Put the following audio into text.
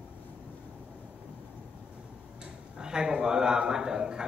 Hay còn gọi là ma trận khả.